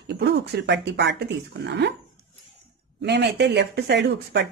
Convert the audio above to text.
ఇప్పుడు హుక్స్లు పట్టి పార్ట్ తీసుకుందాము. మేమైతే left side hooks పట్టి.